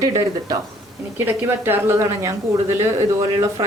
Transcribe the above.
ഇടരുത് കേട്ടോ, എനിക്കിടയ്ക്ക് പറ്റാറുള്ളതാണ്. ഞാൻ കൂടുതൽ ഇതുപോലെയുള്ള ഫ്രൈ.